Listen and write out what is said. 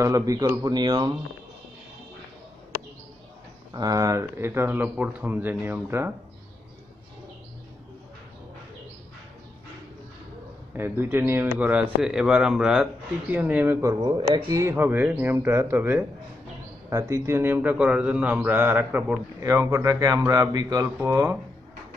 হলো বিকল্প নিয়ম, আর এটা হলো প্রথম যে নিয়মটা। দুইটা নিয়মই করা আছে। এবার আমরা তৃতীয় নিয়মে করব, একই হবে নিয়মটা, তবে তৃতীয় নিয়মটা করার জন্য আমরা আর একটা বোর্ড, এই অঙ্কটাকে আমরা বিকল্প।